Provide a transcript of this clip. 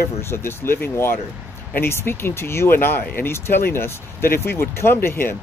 Rivers of this living water. And he's speaking to you and I, and he's telling us that if we would come to him,